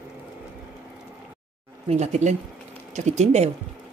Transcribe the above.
Mình lật thịt lên cho thịt chín đều.